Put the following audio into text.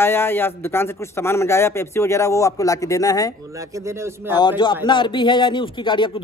आया या दुकान से कुछ सामान मंगाया, पेप्सी वगैरह, वो आपको ला के देना है। वो ला के देना है उसमें। और जो अपना अरबी है यानी उसकी गाड़ी आपको।